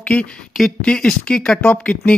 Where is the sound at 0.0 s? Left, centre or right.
Left.